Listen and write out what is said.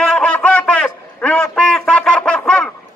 Εργοδότες οι οποίοι θα καρποθούν.